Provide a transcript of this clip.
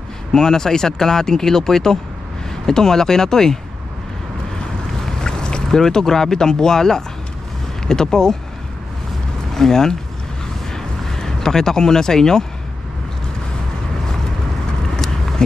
Mga nasa 1.5 kilo po ito. Ito malaki na to eh. Pero ito grabe, tambuwala. Ito po oh. Ayan. Pakita ko muna sa inyo.